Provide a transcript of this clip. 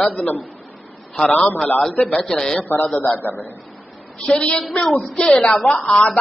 हराम हलाल से बच रहे हैं, फर्ज अदा कर रहे हैं। शरीयत में उसके अलावा।